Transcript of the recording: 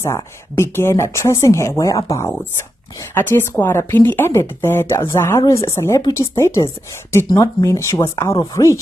Began tracing her whereabouts. At Squad, Phindi ended that Zahara's celebrity status did not mean she was out of reach.